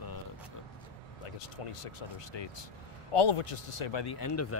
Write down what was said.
I guess, 26 other states. All of which is to say, by the end of that